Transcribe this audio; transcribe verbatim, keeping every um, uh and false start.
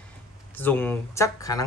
Dùng chắc khả năng.